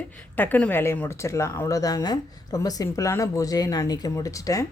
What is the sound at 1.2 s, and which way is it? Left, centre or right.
A woman's voice, left.